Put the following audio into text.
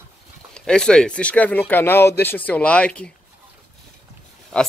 É isso aí. Se inscreve no canal, deixa seu like.